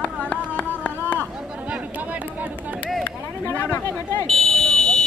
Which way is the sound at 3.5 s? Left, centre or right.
Left.